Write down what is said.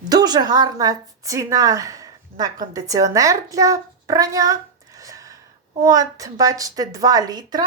Дуже гарна ціна на кондиціонер для прання. От, бачите, 2 літра.